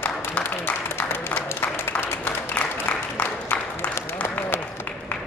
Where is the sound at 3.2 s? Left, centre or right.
Left.